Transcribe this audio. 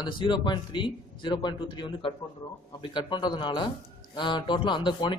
அந்த 0.3 0.23 வந்து கட் பண்ணுறோம். அப்படி கட் பண்ணுறதுனால டோட்டலாக அந்த குவான்டிட்டி.